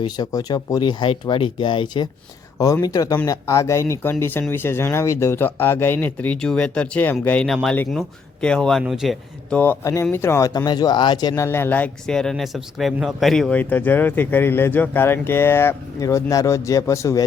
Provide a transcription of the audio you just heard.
જોઈ શકો છો, પૂરી હાઇટવાળી ગાય છે. હવે મિત્રો, તમને આ ગાયની કન્ડિશન વિશે જણાવી દઉં તો આ ગાયને ત્રીજું વેતર છે એમ ગાયના માલિકનું કહેવાનું છે. તો અને મિત્રો, તમે જો આ ચેનલને લાઇક, શેર અને સબસ્ક્રાઈબ ન કરી હોય તો જરૂરથી કરી લેજો, કારણ કે રોજના રોજ જે પશુ